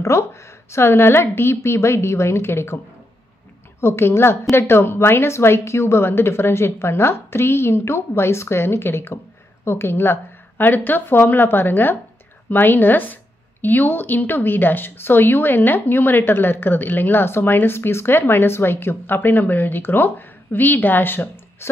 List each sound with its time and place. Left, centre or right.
0.0 s a woman's voice: left
3.8 s a woman's voice: left